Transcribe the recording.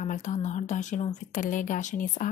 عملتها النهارده هشيلهم في التلاجة عشان يسقعوا.